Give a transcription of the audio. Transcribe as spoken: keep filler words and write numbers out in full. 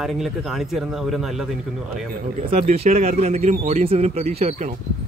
ആരെങ്കിലൊക്കെ കാണിച്ചു തരുന്ന ഒരു നല്ലത് എനിക്കൊന്നും അറിയാൻ പറ്റും. ഓക്കെ സാർ, ദിൽഷയുടെ കാര്യത്തിൽ എന്തെങ്കിലും ഓഡിയൻസ് എന്തെങ്കിലും പ്രതീക്ഷ വെക്കണോ?